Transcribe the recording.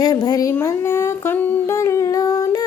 శబరిమల కొండల్లోన.